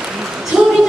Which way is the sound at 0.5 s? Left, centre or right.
Centre.